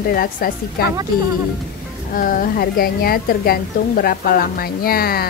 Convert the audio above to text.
Relaksasi kaki. Harganya tergantung berapa lamanya.